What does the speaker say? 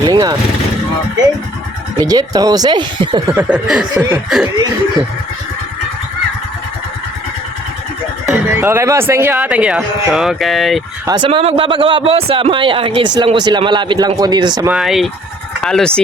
Galing ah. Okay. Legit, Rose. Okay boss, thank you ah, thank you. Okay. Sa mga magpapagawa po, sa may arcades lang po sila, malapit lang po dito sa may Alusi.